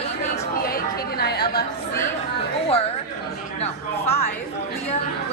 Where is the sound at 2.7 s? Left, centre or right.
Centre.